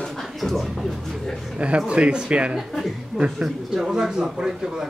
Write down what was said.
Please, piano. じゃあ、尾崎さん、これ一曲だ。